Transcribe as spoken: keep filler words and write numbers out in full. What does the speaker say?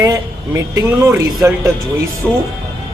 મિટિંગનું result જોઈશું.